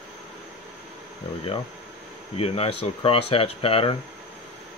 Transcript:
There we go. You get a nice little crosshatch pattern.